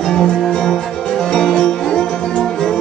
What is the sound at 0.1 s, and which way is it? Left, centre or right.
Music, centre.